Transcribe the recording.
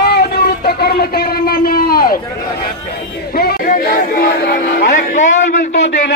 निवृत्त कर्मचाऱ्यांना न्याय. अरे, कोण म्हणतो देणार?